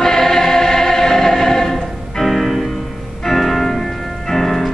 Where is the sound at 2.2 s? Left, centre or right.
Centre.